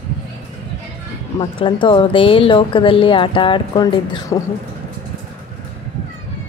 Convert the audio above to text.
ಮಕ್ಕಳಂತೂ ಅವ್ರದೇ ಲೋಕದಲ್ಲಿ ಆಟ ಆಡ್ಕೊಂಡಿದ್ರು.